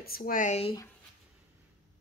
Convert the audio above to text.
Its way.